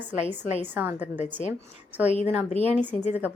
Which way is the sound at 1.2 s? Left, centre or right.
Left.